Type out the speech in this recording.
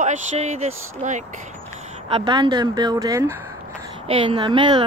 I show you this like abandoned building in the middle.